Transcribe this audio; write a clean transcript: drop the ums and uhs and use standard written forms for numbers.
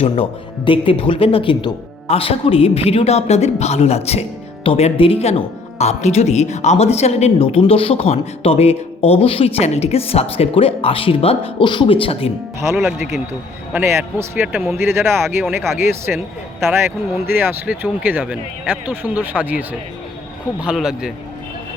জন্য দেখতে ভুলবেন না কিন্তু। আশা করি ভিডিওটা আপনাদের ভালো লাগছে। তবে আর দেরি কেন, আপনি যদি আমাদের চ্যানেলের নতুন দর্শক হন তবে অবশ্যই চ্যানেলটিকে সাবস্ক্রাইব করে আশীর্বাদ ও শুভেচ্ছা দিন। ভালো লাগছে কিন্তু, মানে অ্যাটমসফিয়ারটা মন্দিরে যারা আগে অনেক আগে এসছেন তারা এখন মন্দিরে আসলে চমকে যাবেন, এত সুন্দর সাজিয়েছে, খুব ভালো লাগছে।